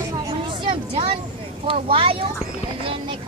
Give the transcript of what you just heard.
When you see them done for a while, and then they